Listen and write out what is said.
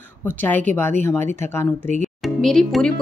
और चाय के बाद ही हमारी थकान उतरेगी। मेरी पूरी।